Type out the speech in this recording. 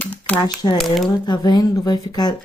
Encaixa ela, tá vendo? Vai ficar